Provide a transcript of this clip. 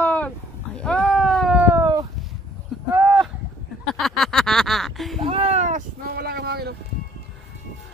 Ay, ay. Oh! Ah! Taas! Nawala yung hangin. Oh.